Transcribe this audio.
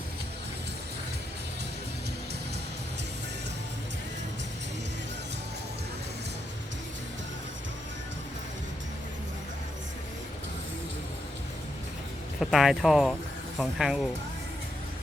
สไตล์ท่อของทางอู่